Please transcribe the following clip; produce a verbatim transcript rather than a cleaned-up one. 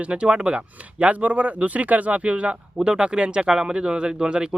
अधिवेशनाची वाट बघा. याचबरोबर दुसरी कर्जमाफी योजना उद्धव ठाकरे यांच्या काळामध्ये दोन हजार दोन हजार.